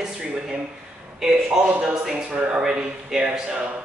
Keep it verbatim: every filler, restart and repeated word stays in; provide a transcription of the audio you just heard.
History with him, it, all of those things were already there. So.